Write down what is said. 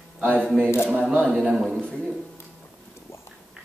I've made up my mind and I'm waiting for you.